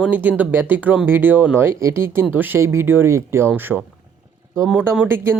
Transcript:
কিন্তু ব্যতিক্রম ভিডিও নয়, এটি কিন্তু সেই ভিডিওরই একটি অংশ। তো মোটামুটি কিন্তু।